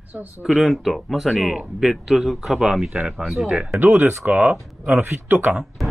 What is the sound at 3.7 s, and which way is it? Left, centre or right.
Speech, right.